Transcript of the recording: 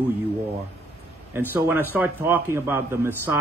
Who you are. And so when I start talking about the Messiah,